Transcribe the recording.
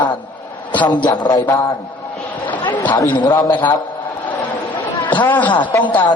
ทำอย่างไรบ้าง ถามอีกหนึ่งรอบนะครับ ถ้าหากต้องการ